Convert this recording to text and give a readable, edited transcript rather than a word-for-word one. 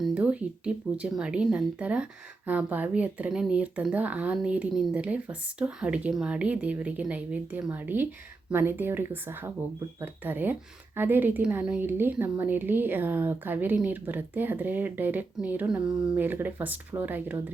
ತಂದು ಇಟ್ಟು ಪೂಜೆ ಮಾಡಿ ನಂತರ ಬಾವಿ ಹತ್ರನೇ ನೀರು ತಂದು ಆ ನೀರಿನಿಂದಲೇ ಫಸ್ಟು ಅಡುಗೆ ಮಾಡಿ ದೇವರಿಗೆ ನೈವೇದ್ಯ ಮಾಡಿ ಮನೆ ದೇವರಿಗೂ ಸಹ ಹೋಗ್ಬಿಟ್ಟು ಬರ್ತಾರೆ. ಅದೇ ರೀತಿ ನಾನು ಇಲ್ಲಿ ನಮ್ಮ ಮನೆಯಲ್ಲಿ ಕಾವೇರಿ ನೀರು ಬರುತ್ತೆ, ಆದರೆ ಡೈರೆಕ್ಟ್ ನೀರು ನಮ್ಮ ಮೇಲುಗಡೆ ಫಸ್ಟ್ ಫ್ಲೋರ್ ಆಗಿರೋದ್ರಿಂದ.